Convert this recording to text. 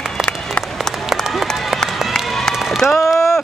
ファイト。